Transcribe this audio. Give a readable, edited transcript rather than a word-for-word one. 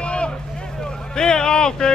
Tie auki!